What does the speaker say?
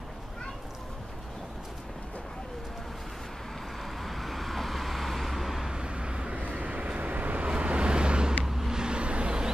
(no speech)